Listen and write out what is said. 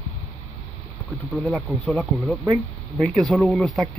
Porque tú prendes la consola con el otro. Ven que solo uno está activo.